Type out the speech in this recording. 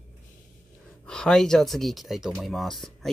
はい、じゃあ次行きたいと思います。はい。